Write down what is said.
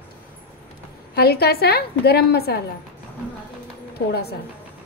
हल्का सा गरम मसाला थोड़ा सा।